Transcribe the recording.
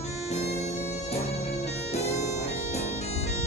(no speech)